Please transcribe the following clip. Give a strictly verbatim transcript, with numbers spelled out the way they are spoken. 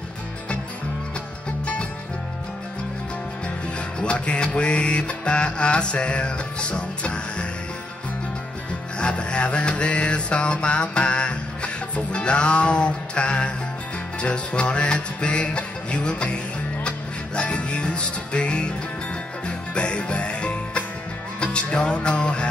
Why can't we by ourselves sometime? I've been having this on my mind for a long time. Just wanted to be you and me, like it used to be, baby. But you don't know how.